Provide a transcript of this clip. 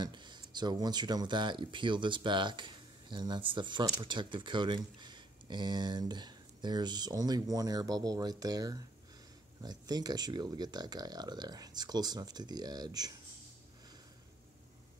So once you're done with that, you peel this back, and that's the front protective coating. And there's only one air bubble right there. And I think I should be able to get that guy out of there. It's close enough to the edge.